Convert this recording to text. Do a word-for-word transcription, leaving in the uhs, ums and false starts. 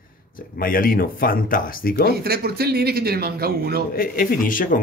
Cioè, maialino fantastico. I tre porcellini che gliene manca uno. E, e finisce con